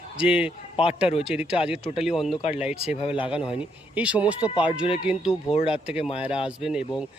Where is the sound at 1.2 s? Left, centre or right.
Centre.